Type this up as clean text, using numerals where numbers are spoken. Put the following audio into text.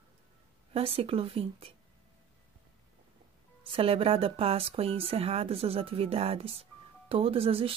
Versículo 20. Celebrada a Páscoa e encerradas as atividades, todas as